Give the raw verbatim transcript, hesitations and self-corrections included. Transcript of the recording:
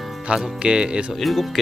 다섯 개에서 일곱 개.